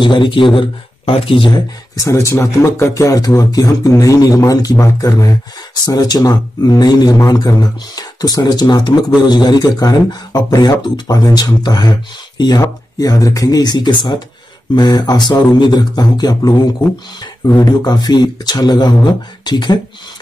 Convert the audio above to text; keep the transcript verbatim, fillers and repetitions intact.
बेरोजगारी की अगर बात की जाए कि संरचनात्मक का क्या अर्थ हुआ कि हम नई निर्माण की बात कर रहे हैं, संरचना, नई निर्माण करना, तो संरचनात्मक बेरोजगारी का कारण अपर्याप्त उत्पादन क्षमता है, ये आप याद रखेंगे। इसी के साथ मैं आशा और उम्मीद रखता हूं कि आप लोगों को वीडियो काफी अच्छा लगा होगा, ठीक है।